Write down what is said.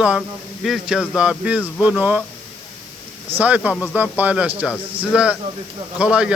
Bir kez daha biz bunu sayfamızdan paylaşacağız. Size kolay gelsin.